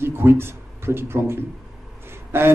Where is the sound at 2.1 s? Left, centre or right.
Right.